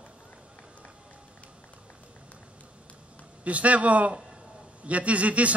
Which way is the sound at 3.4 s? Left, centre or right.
Right.